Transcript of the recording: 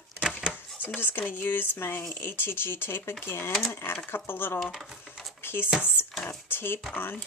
So I'm just going to use my ATG tape again, add a couple little pieces of tape on.